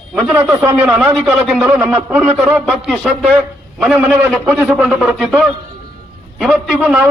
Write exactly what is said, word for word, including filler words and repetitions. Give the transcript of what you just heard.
ಮಂಜುನಾಥ ಸ್ವಾಮಿಯನ್ನು ಅನಾದಿ ಕಾಲದಿಂದಲೂ ನಮ್ಮ ಪೂರ್ವಿಕರು ಭಕ್ತಿ ಶ್ರದ್ಧೆ ಮನೆ ಮನೆಗಳಲ್ಲಿ ಪೂಜಿಸಿಕೊಂಡು ಬರುತ್ತಿದ್ದು, ಇವತ್ತಿಗೂ ನಾವು.